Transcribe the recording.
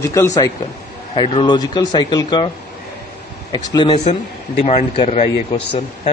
Cycle, hydrological cycle का explanation demand कर रहा है ये क्वेश्चन, है।